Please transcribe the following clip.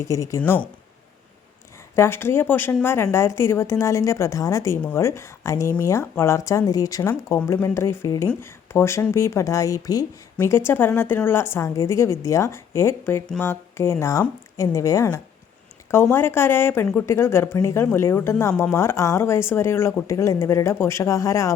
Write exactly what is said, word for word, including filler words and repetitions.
സ്വീകരിക്കുന്നു. രാഷ്ട്രീയ പോഷൺ മാ രണ്ടായിരത്തി ഇരുപത്തിനാലിന്റെ പ്രധാന തീമുകൾ അനീമിയ, വളർച്ചാ നിരീക്ഷണം, കോംപ്ലിമെന്ററി ഫീഡിംഗ്, പോഷൺ ഭി പഠായി ഭി, മികച്ച ഭരണത്തിനുള്ള സാങ്കേതികവിദ്യ, ഏക് പേഡ് മാ കെ നാം എന്നിവയാണ്. കൗമാരക്കാരായ പെൺകുട്ടികൾ, ഗർഭിണികൾ, മുലയൂട്ടുന്ന അമ്മമാർ, ആറ് വയസ്സുവരെയുള്ള കുട്ടികൾ എന്നിവരുടെ പോഷകാഹാര.